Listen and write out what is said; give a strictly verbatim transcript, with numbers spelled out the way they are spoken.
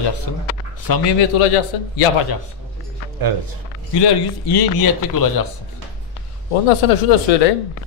Olacaksın. Samimiyet olacaksın, yapacaksın. Evet. Güler yüz, iyi niyetli olacaksın. Ondan sonra şunu da söyleyeyim.